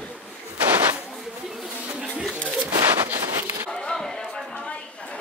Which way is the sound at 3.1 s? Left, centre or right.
Right.